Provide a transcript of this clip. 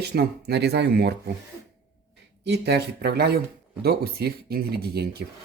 Нарізаю моркву. І теж відправляю до усіх інгредієнтів.